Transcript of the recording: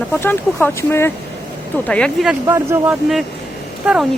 Na początku chodźmy tutaj. Jak widać, bardzo ładny peronik.